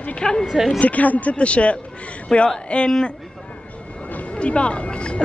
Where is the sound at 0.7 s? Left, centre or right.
Left.